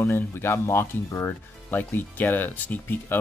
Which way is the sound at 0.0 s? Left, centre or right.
Left.